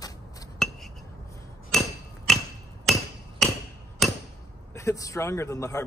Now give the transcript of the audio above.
It's stronger than the